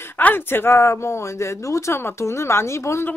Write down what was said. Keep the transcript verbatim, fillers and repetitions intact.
아직 제가 뭐 이제 누구처럼 막 돈을 많이 버는 정도.